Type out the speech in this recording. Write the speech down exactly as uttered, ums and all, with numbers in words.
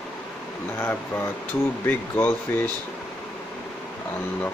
And I have uh, two big goldfish and